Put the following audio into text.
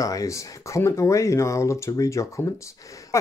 Guys, comment away, you know I love to read your comments.